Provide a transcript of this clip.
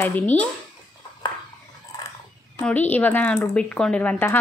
ಇದ್ದೀನಿ. ನೋಡಿ, ಇವಾಗ ನಾನು ರುಬ್ಬಿಟ್ಕೊಂಡಿರುವಂತಹ